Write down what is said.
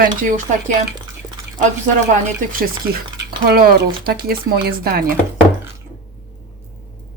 Będzie już takie odwzorowanie tych wszystkich kolorów. Takie jest moje zdanie.